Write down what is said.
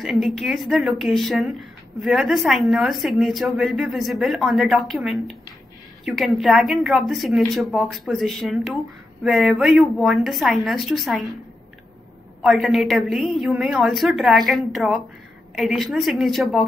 Indicates the location where the signer's signature will be visible on the document. You can drag and drop the signature box position to wherever you want the signers to sign. Alternatively, you may also drag and drop additional signature boxes.